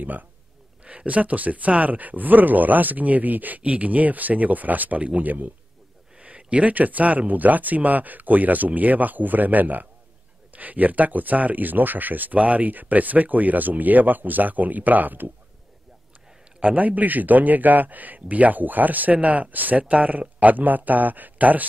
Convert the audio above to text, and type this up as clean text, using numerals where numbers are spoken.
Zato se car vrlo razgnjevi i gnjev se njegov raspali u njemu. I reče car mudracima koji razumijevahu vremena, jer tako car iznošaše stvari pred sve koji razumijevahu zakon i pravdu. A najbliži do njega bijahu Harsena, Setar, Admata, Tars.